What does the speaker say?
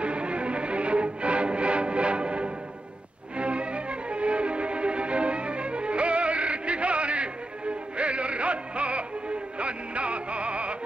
Artigiani e la razza dannata!